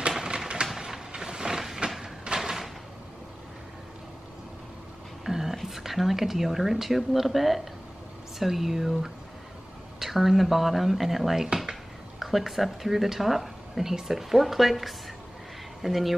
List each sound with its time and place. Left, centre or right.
0.7 s mechanisms: centre
1.8 s a sound: right
2.2 s door: centre
5.2 s a sound: centre
5.6 s a woman's voice: centre
11.4 s speech: centre
12.2 s a woman's voice: centre